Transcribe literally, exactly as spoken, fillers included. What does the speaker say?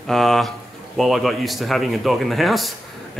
uh, while I got used to having a dog in the house.